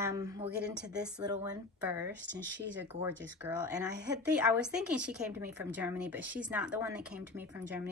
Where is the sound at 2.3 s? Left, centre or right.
Right.